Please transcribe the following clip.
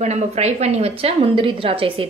இப்போ நம்ம ஃப்ரை பண்ணி வச்ச முந்திரி திராட்சை.